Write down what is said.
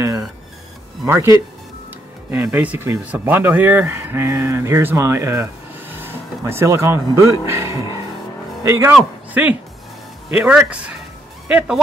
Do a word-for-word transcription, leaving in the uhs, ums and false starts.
Uh, market, and basically it's a bundle here, and here's my uh, my silicone boot. There you go. See, it works. Hit the